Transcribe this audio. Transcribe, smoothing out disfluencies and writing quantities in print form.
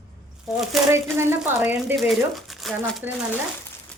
Wholesale rate തന്നെ പറയേണ്ടി വരും, കാരണം അത്രയും നല്ല.